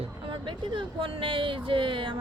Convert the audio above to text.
আমার ব্যক্তিগত ফোন নেই যে।